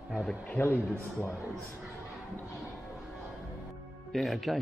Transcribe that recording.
Are the Kelly displays. Yeah, okay.